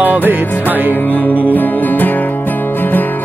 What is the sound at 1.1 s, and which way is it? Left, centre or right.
Music, left.